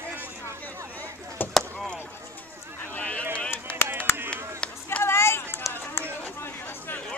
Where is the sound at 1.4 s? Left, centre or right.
Left.